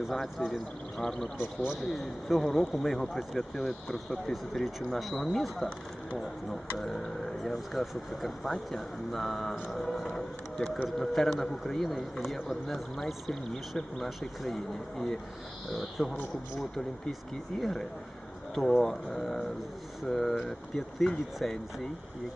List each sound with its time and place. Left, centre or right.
0.1 s speech: centre
1.4 s a man's voice: centre
1.8 s speech: centre